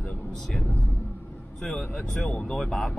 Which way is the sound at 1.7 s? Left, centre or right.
Left.